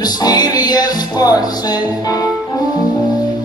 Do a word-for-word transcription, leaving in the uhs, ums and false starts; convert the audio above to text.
Mysterious forces.